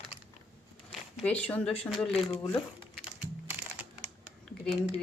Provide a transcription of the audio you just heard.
বেশ সুন্দর সুন্দর লেবুগুলো, গ্রিন।